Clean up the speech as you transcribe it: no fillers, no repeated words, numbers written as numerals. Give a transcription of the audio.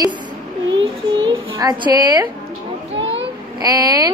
A chair and.